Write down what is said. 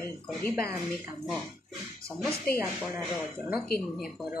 କରିବା ଆମେ କାମ। ସମସ୍ତେ ଆପଣାର, ଜଣକେ ନୁହେଁ ପର।